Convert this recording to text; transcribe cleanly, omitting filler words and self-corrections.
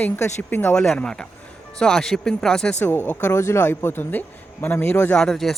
ఇంకా షిప్పింగ్ అవ్వలే అనమాట. సో ఆ షిప్పింగ్ ప్రాసెస్ ఒక్క రోజులో అయిపోతుంది. మనం ఈ రోజు ఆర్డర్ చేస్తే.